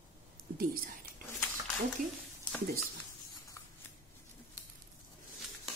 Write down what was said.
These identities. Okay, this one.